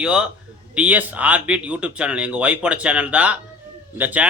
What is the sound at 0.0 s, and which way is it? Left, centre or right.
Speech, centre.